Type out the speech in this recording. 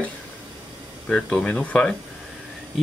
Apertou o menu File. E